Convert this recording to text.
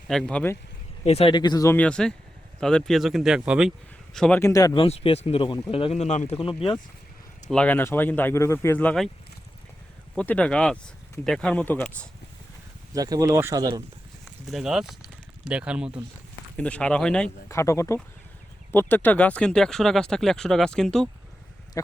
একভাবে। এই সাইডে কিছু জমি আছে, তাদের পেঁয়াজও কিন্তু একভাবেই। সবার কিন্তু অ্যাডভান্স পেঁয়াজ কিন্তু রোপণ করে, এরা কিন্তু নামিতে কোনো পেঁয়াজ লাগায় না, সবাই কিন্তু আইগুড়ে করে পেঁয়াজ লাগায়। প্রতিটা গাছ দেখার মতো গাছ, যাকে বলে অসাধারণ। প্রতিটা গাছ দেখার মতন, কিন্তু সারা হয় নাই, খাটো খাটো। প্রত্যেকটা গাছ কিন্তু 100টা গাছ থাকলে 100টা গাছ কিন্তু।